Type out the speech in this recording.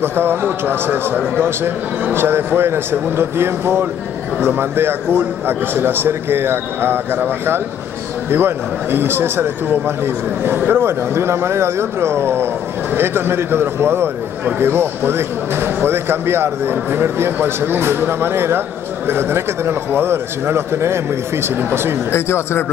Costaba mucho a César, entonces ya después en el segundo tiempo lo mandé a Kuhl a que se le acerque a Carabajal y bueno, y César estuvo más libre. Pero bueno, de una manera o de otra, esto es mérito de los jugadores, porque vos podés cambiar del primer tiempo al segundo de una manera, pero tenés que tener los jugadores, si no los tenés es muy difícil, imposible. Este va a ser el